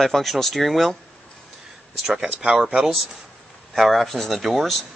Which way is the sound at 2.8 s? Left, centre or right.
Centre.